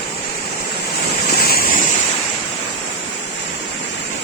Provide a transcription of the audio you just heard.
(no speech)